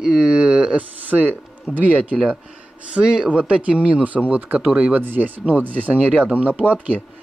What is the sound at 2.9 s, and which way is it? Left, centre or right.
Speech, centre.